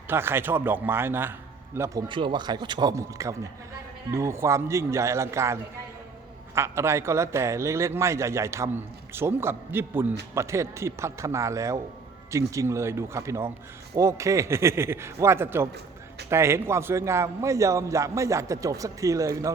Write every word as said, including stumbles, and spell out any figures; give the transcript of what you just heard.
ถ้าใครชอบดอกไม้นะ และผมเชื่อว่าใครก็ชอบหมดครับเนี่ย ดูความยิ่งใหญ่อลังการ อะไรก็แล้วแต่เล็กๆ ไม่ใหญ่ ๆทำสมกับญี่ปุ่นประเทศที่พัฒนาแล้วจริง ๆ เลยดูครับพี่น้อง โอเค ว่าจะจบแต่เห็นความสวยงามไม่ยอมอยากไม่อยากจะจบสักทีเลยพี่น้อง。